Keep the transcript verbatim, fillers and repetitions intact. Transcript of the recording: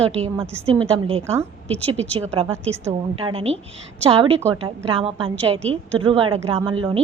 తోటి మతిస్థిమితం లేక పిచ్చి పిచ్చిగా ప్రవర్తిస్తూ ఉంటాడని చావిడికోట గ్రామ పంచాయతీ తుర్రువాడ గ్రామంలోని.